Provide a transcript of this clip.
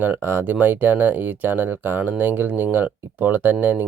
നിങ്ങൾ ആദ്യമായിട്ടാണ് ഈ ചാനൽ കാണുന്നതെങ്കിൽ നിങ്ങൾ ഇപ്പോൾ തന്നെ.